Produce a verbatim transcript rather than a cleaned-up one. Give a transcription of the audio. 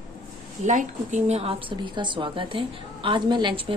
Light cooking में आप सभी का स्वागत है। आज मैं लंच में।